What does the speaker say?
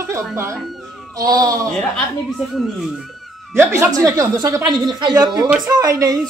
हेर आफ्नै পিছে কুনি। ये পিছত চিনাকি হন্দো চাগে পানীখিনি খাই। ইয়াৰ পিছে চাই নাই।